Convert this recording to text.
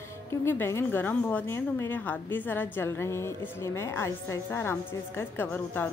क्योंकि बैंगन गर्म बहुत हैं तो मेरे हाथ भी ज़रा जल रहे हैं, इसलिए मैं आहिस्ता आहिस्ता आराम से इसका कवर उतारूँ।